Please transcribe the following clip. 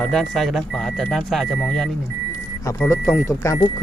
ด้านซ้ายกับด้านขวา แต่ด้านซ้ายอาจจะมองยากนิดนึงพอรถตรงอยู่ตรงกลางปุ๊บ